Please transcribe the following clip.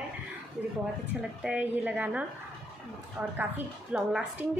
मुझे बहुत अच्छा लगता है ये लगाना और काफ़ी लॉन्ग लास्टिंग।